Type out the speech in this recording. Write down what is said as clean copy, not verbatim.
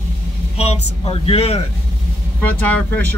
Pumps are good. Front tire pressure.